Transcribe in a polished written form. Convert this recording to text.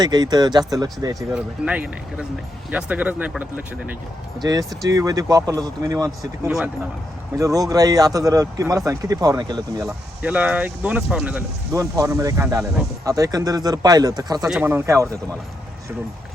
का इथं जास्त लक्ष द्यायची गरज आहे? नाही नाही, गरज नाही, जास्त गरज नाही पडत लक्ष देण्याची. म्हणजे ST वैदिक वापरलं तर तुम्ही निवांत शेती करू शकता. निवांत, निवांत. म्हणजे रोगराई आता जर मला सांग, किती फवारण्या केल्या तुम्ही याला? याला एक दोनच फवारण्या झाल्या. दोन फवारण्यामध्ये कांदा आलेला आहे. आता एकंदरीत जर पाहिलं तर खर्चाच्या मानाने काय आवडतंय तुम्हाला शेड्यूल?